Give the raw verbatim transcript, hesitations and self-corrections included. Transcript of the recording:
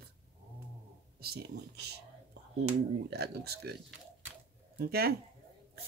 Sandwich. Ooh, that looks good. Okay.